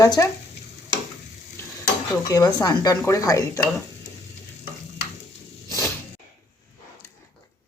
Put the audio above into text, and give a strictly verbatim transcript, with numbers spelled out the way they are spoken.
আছে, তো ওকে এবার স্নান টান করে খাইয়ে দিতে হবে।